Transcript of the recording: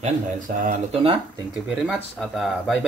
Yan, dahil sa luto na. Thank you very much at bye bye.